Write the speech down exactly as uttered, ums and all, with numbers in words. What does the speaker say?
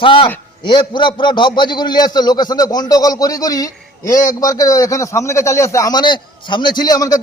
Sir, এ পুরা পুরা ঢপবাজি করে নিয়ে আসছে, লোকের সঙ্গে গন্ডগোল করি করি এ একবার এখানে সামনে চালিয়ে আসছে। আমানে সামনে ছিল, আমাকে।